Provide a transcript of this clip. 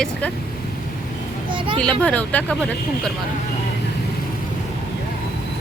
Taste कर. तिला भरवता का भरत फुंकर मारून?